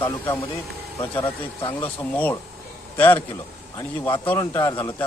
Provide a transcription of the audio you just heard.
तालुक्यामध्ये प्रचाराचं एक चांगलंसं मोहोळ तयार केलं आणि जे वातावरण तयार झालं त्या.